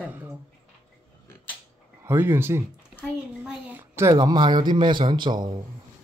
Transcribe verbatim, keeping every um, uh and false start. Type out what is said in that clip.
唔到。許願先，許願乜嘢？即係諗下有啲咩想做。